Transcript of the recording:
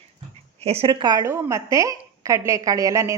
ಹೆಸರು ಕಾಳು ಮತ್ತು ಕಡಲೆಕಾಳು ಎಲ್ಲ.